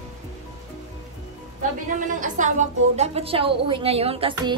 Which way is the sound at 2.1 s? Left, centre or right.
Right.